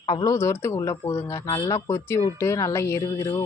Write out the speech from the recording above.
அவ்வளோ தூரத்துக்கு உள்ளே போகுதுங்க. நல்லா கொத்தி விட்டு நல்லா எருவு கிருவு.